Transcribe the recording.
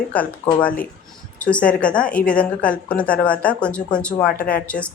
కలుపుకోవాలి. చూసారు కదా, ఈ విధంగా కలుపుకున్న తర్వాత కొంచెం కొంచెం వాటర్ యాడ్ చేసుకు.